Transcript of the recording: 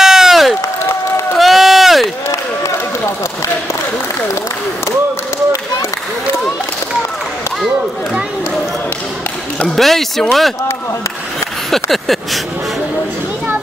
Hey! Hey! Een beest, jongen!